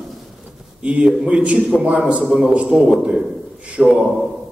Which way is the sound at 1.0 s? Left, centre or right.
Centre.